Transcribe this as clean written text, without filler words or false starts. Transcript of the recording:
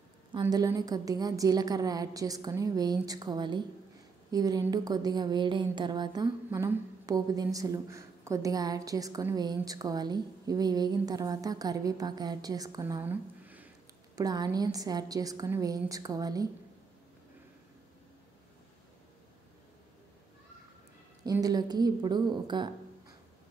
అందులోనే కొద్దిగా జీలకర్ర యాడ్ చేసుకొని వేయించుకోవాలి. ఇవి రెండు కొద్దిగా వేడైన తర్వాత మనం పోపు దినుసులు కొద్దిగా యాడ్ చేసుకొని వేయించుకోవాలి. ఇవి వేగిన తర్వాత కరివేపాకు యాడ్ చేసుకున్నాను. ఇప్పుడు ఆనియన్స్ యాడ్ చేసుకొని వేయించుకోవాలి. ఇందులోకి ఇప్పుడు ఒక